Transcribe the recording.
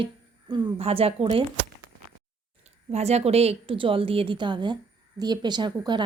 ভাজা করে একটু জল দিয়ে দিতে হবে। দিয়ে প্রেশার কুকার।